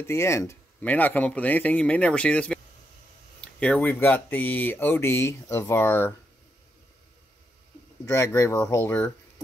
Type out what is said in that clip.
At the end. May not come up with anything. You may never see this video. Here we've got the OD of our Draggraver holder.